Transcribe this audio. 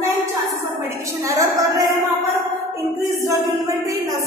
Chances of medication error बढ़ रहे हैं वहां पर, increase drug inventory.